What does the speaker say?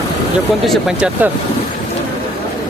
2975.